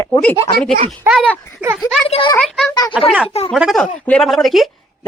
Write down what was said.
করবি? আমি দেখি। আর করবি না, মনে থাকবে তো? খুলে এবার ভালো করে দেখি।